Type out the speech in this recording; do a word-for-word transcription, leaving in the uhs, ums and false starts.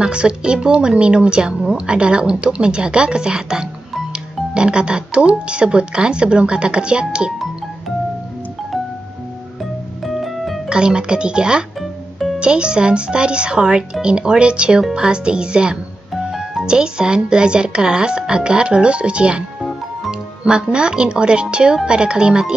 Maksud ibu meminum jamu adalah untuk menjaga kesehatan. Dan kata to disebutkan sebelum kata kerja keep. Kalimat ketiga, Jason studies hard in order to pass the exam. Jason belajar keras agar lulus ujian. Makna in order to pada kalimat.